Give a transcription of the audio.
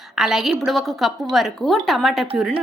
అలాగే ఇప్పుడు ఒక కప్పు వరకు టమాటా ప్యూరీని.